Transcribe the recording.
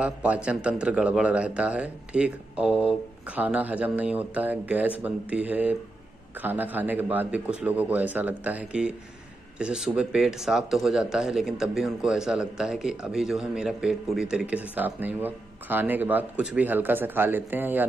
पाचन तंत्र गड़बड़ रहता है, ठीक, और खाना हजम नहीं होता है, गैस बनती है। खाना खाने के बाद भी कुछ लोगों को ऐसा लगता है कि जैसे सुबह पेट साफ तो हो जाता है, लेकिन तब भी उनको ऐसा लगता है कि अभी जो है मेरा पेट पूरी तरीके से साफ नहीं हुआ। खाने के बाद कुछ भी हल्का सा खा लेते हैं या।